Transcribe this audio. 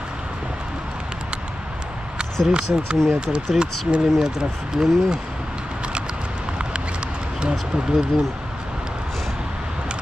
3 сантиметра, 30 миллиметров длины. Сейчас поглядим.